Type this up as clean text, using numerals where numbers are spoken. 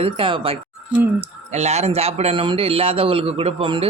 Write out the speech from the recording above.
எதுக்காக எல்லாரும் சாப்பிடணும்னு இல்லாதவங்களுக்கு கொடுப்போம்னு.